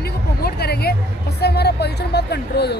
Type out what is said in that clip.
को प्रमोट करेंगे उससे हमारा पॉल्यूशन बहुत कंट्रोल होगा।